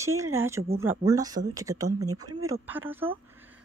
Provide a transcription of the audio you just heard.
시일 내에 할 줄 몰랐어. 솔직히 어떤 분이 풀미로 팔아서.